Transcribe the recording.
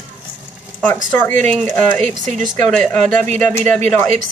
Like start getting Ipsy, just go to www.ipsy.